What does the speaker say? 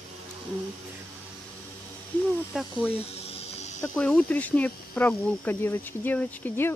Вот. Ну, вот такое. Такое утрешняя прогулка, девочки. Девочки,